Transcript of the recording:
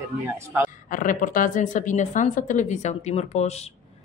Reportajen Sabina Sansa, Televizaun Timor Post.